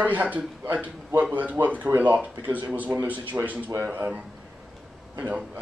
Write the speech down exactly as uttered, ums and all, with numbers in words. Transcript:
Kerry had to, I had to work with, had to work with Kerry a lot because it was one of those situations where, um, you know.